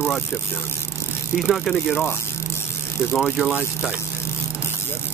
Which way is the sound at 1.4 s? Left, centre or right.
Centre.